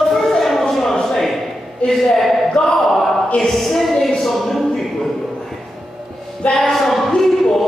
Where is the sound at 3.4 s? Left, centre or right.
Centre.